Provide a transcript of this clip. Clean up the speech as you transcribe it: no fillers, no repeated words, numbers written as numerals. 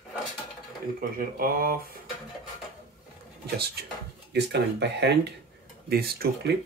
Enclosure off. Just disconnect by hand these two clips.